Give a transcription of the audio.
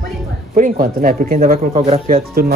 Por enquanto. Por enquanto, né? Porque ainda vai colocar o grafiato e tudo.